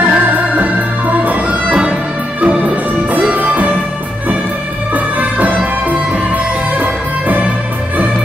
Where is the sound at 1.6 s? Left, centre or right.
Right.